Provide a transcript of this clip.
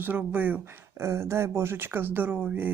Зробив. Дай Божечка здоров'я.